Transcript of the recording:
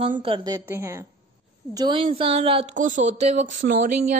भंग कर देते हैं। जो इंसान रात को सोते वक्त स्नोरिंग या